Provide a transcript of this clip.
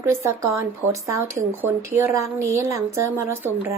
กฤษกรโพสต์เศร้าถึงคนที่รักนี้หลังเจอมรสุม